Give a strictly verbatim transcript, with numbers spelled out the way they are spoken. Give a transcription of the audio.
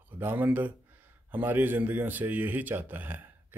खुदावंद हमारी ज़िंदगियों से यही चाहता है।